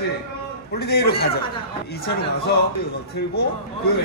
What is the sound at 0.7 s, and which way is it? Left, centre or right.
Speech, left.